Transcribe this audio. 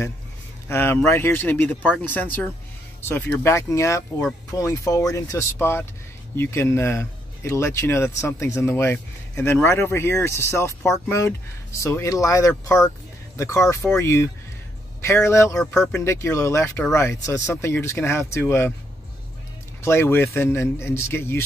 Right here is going to be the parking sensor. So if you're backing up or pulling forward into a spot, you can it'll let you know that something's in the way. And then right over here is the self-park mode. So it'll either park the car for you parallel or perpendicular, left or right. So it's something you're just going to have to play with and just get used.